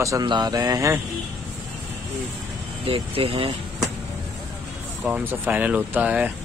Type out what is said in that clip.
पसंद आ रहे हैं, देखते हैं कौन सा फाइनल होता है।